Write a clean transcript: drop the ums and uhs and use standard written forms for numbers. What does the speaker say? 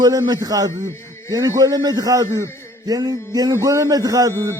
Göremedi kaldı. Seni göremedi kaldı. Seni göremedi kaldı.